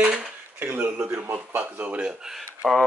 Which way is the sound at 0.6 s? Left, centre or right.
Right.